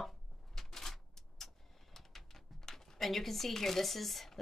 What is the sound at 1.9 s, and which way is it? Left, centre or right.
Speech, centre.